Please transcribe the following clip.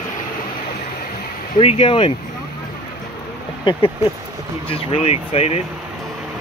Where are you going? You just really excited?